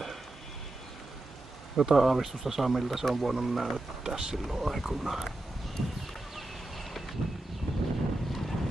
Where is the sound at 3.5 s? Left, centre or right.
Centre.